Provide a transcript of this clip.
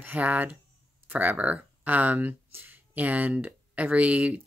Had forever. And every